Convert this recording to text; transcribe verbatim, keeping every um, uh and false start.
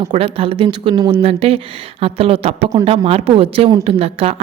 కూడా తలదించుకుని ఉందంటే అత్తలో తప్పకుండా మార్పు వచ్చే ఉంటుందక్క.